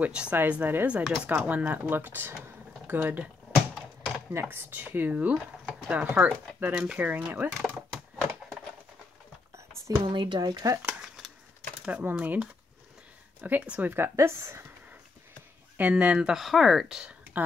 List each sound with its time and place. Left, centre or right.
0.0 s speech: centre
2.4 s a sound: right
4.3 s speech: right
10.0 s speech: right
11.0 s a sound: centre
11.8 s speech: centre; by 14.6 s right
15.8 s speech: centre
16.3 s speech: centre